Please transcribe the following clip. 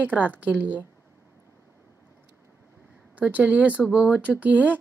एक रात के लिए। तो चलिए सुबह हो चुकी है।